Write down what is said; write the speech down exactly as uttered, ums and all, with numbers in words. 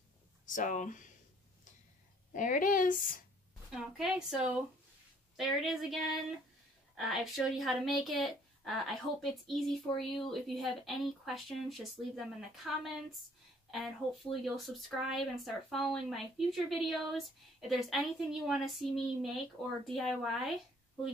So there it is. Okay, so there it is again. Uh, I've showed you how to make it. Uh, I hope it's easy for you. If you have any questions, just leave them in the comments, and hopefully you'll subscribe and start following my future videos. If there's anything you want to see me make or D I Y, leave